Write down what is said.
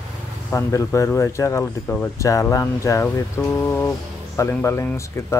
Fanbelt baru aja kalau dibawa jalan jauh itu paling-paling sekitar